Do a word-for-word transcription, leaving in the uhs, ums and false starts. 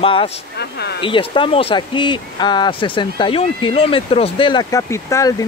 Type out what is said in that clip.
Más. Ajá. Y estamos aquí a sesenta y un kilómetros de la capital.